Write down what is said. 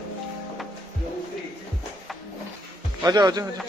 आ जाओ आ जाओ आ जाओ।